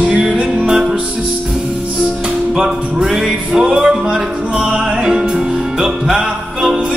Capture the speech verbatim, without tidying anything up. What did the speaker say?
Jeered at my persistence, but prayed for my decline. The path of